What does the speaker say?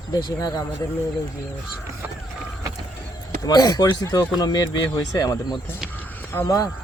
বেশিরভাগ আমাদের মেয়েরাই বিয়ে করছে। তোমার কি পরিচিত কোনো মেয়ের বিয়ে হয়েছে আমাদের মধ্যে? আমার?